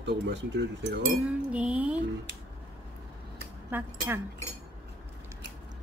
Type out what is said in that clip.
다고 말씀드려주세요. 네. 막창.